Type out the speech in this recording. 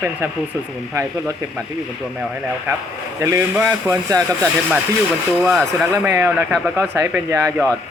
เป็นแชมพูสูตรสมุนไพรเพื่อลดเห็บหมัดที่อยู่บนตัวแมวให้แล้วครับ อย่าลืมว่าควรจะกำจัดเห็บหมัดที่อยู่บนตัวสุนัขและแมวนะครับ แล้วก็ใช้เป็นยาหยอด